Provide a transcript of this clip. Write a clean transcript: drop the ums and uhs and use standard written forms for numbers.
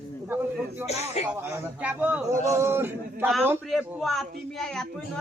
এখন দিও না, ওর বাবা। কেমন? বাপরে পোয়াতি মিয়া এতই।